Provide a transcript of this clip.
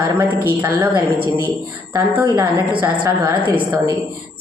అరుమతికి కలలో కనిపించింది. తనతో ఇలా అన్నట్లు శాస్త్రాల ద్వారా తెలుస్తోంది.